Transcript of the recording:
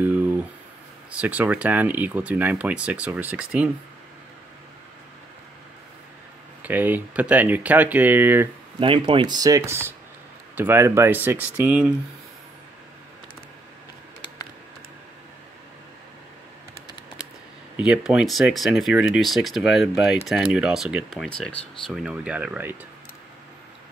6 over 10 equal to 9.6 over 16. Okay, put that in your calculator. 9.6 divided by 16. You get 0.6, and if you were to do 6 divided by 10, you would also get 0.6. So we know we got it right.